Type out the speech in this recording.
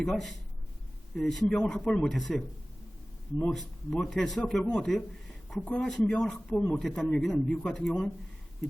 신병을 확보를 못했어요. 못해서 결국 어때요? 국가가 신병을 확보를 못했다는 얘기는 미국 같은 경우는